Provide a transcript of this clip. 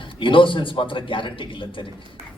Innocence ಮಾತ್ರ guarantee ಗೆಲ್ಲುತ್ತೆ ರೀ.